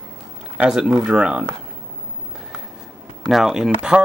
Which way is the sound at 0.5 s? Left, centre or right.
Centre.